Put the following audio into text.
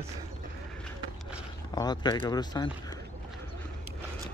औरत का कब्रिस्तान।